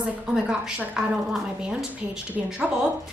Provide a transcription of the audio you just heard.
Like, oh my gosh, like I don't want my band page to be in trouble.